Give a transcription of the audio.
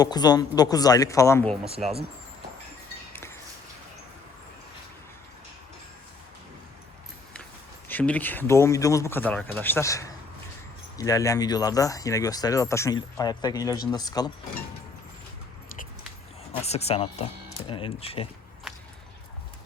9-10 9 aylık falan bu olması lazım. Şimdilik doğum videomuz bu kadar arkadaşlar. İlerleyen videolarda yine göstereceğiz. Hatta şunu ayaktayken ilacını da sıkalım. Sık sen hatta. Şey.